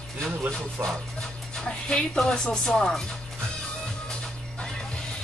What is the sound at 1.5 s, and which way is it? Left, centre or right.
Speech, centre.